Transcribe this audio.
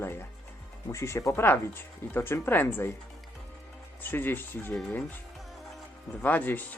Musi się poprawić i to czym prędzej. 39, 20.